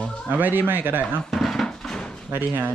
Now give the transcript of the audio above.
ເອົາ ສະບາຍດີໃໝ່ກໍໄດ້ ເອົາ ສະບາຍດີໃຫ້